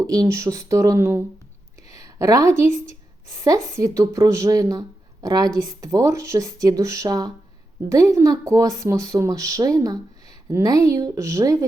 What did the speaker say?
Іншу сторону. Радість всесвіту пружина, радість творчості душа, дивна космосу машина, нею живить.